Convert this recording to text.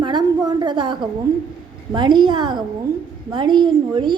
மனம் போன்றதாகவும் மணியாகவும் மணியின் ஒளி.